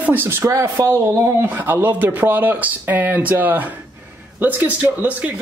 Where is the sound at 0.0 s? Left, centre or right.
Right.